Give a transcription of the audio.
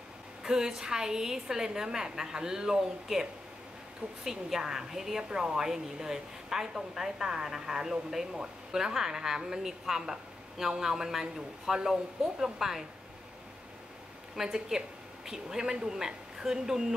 คือใช้ Slender Matte นะคะ ลงเก็บ ทุกสิ่งอย่างให้เรียบร้อยอย่างนี้เลย ใต้ตรงใต้ตานะคะ ลงได้หมดดูหน้าผากนะคะ มันมีความแบบเงาเงามันๆอยู่ พอลงปุ๊บลงไป มันจะเก็บผิวให้มันดู matte ขึ้นดู